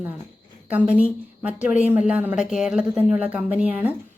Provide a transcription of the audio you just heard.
Company മറ്റെവിടെയുമല്ല, നമ്മുടെ കേരളത്തിൽ തന്നെയുള്ള കമ്പനിയാണ്.